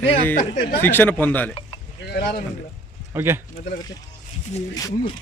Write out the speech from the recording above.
ఇది శిక్షణ పొందాలి. ఓకే.